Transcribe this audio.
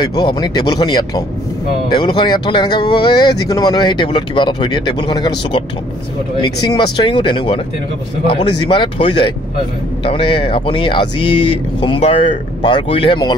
ভাবিব আপুনি টেবুলখন ইয়াত থওঁ, টেবুলখন ইয়াত থ'লে এনেকৈ ভাবিব, এই যিকোনো মানুহে সেই টেবুলত কিবা এটা থৈ দিয়ে, টেবুলখন সেইকাৰণে চুকত থওঁ। মিক্সিং মাষ্টাৰিঙো তেনেকুৱা নে? আপুনি যিমানে থৈ যায়, তাৰমানে আপুনি আজি সোমবাৰ পাৰ কৰিলেহে মঙলবাৰ।